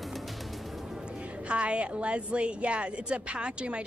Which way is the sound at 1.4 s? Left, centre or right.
Right.